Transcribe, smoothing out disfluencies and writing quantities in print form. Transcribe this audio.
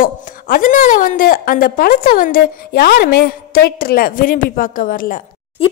அதனால வந்து அந்த படத்தை வந்து யாருமே தேட்டரில் விரும்பி பார்க்க வரல.